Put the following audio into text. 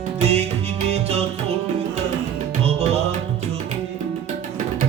দেখিবে যখন তার অবাক চোখে।